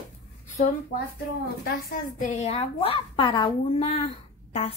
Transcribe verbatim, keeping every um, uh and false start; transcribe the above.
Son cuatro tazas de agua para una taza.